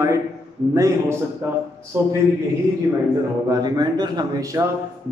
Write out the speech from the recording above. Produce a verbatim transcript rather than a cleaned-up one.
नहीं हो सकता, सो फिर यही रिमाइंडर होगा। रिमाइंडर हमेशा।